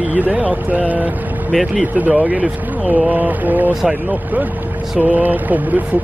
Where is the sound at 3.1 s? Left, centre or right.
Right.